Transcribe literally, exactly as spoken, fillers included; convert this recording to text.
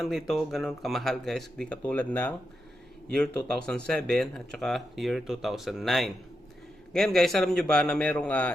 Ito ganun kamahal guys, di katulad ng year two thousand seven at saka year two thousand nine. Ngayon guys, alam nyo ba na merong uh,